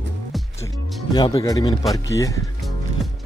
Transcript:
चलिए, यहाँ पे गाड़ी मैंने पार्क की है।